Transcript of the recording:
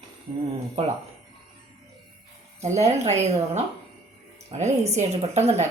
കൊള്ളാം. എല്ലാവരും ട്രൈ ചെയ്ത് നോക്കണം. വളരെ ഈസി ആയിട്ട് പെട്ടെന്ന് ഉണ്ടാക്കാം.